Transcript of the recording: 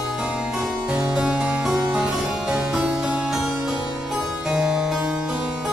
(no speech)